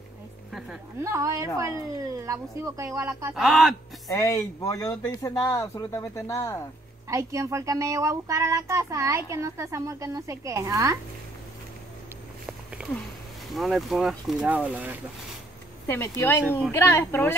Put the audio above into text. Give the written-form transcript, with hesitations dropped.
No, él fue el abusivo que llegó a la casa. ¡Ah! Ey, vos, yo no te hice nada, absolutamente nada. Ay, ¿quién fue el que me llegó a buscar a la casa? Ay, que no está Samuel, que no sé qué, ¿ah? No le pongas cuidado, la verdad. Se metió en graves problemas.